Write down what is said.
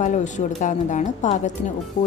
പാൽ ഒഴിച്ചു കൊടുക്കാവുന്നതാണ്. പാകത്തിന് ഉപ്പ്.